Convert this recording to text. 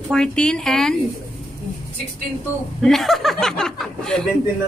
14 and 16 2. 17 na.